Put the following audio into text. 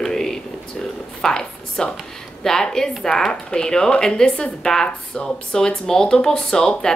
3, 2, 5. So that is that Play-Doh, and this is bath soap. So it's moldable soap that